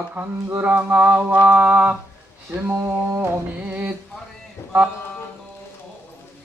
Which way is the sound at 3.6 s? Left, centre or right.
Right.